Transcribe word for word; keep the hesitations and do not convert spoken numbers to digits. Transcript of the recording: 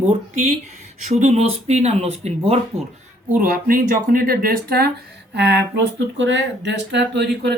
ভর্তি শুধু নোজপিন আর নোজপিন ভরপুর পুরো। আপনি যখন এটা ড্রেসটা প্রস্তুত করে ড্রেসটা তৈরি করে।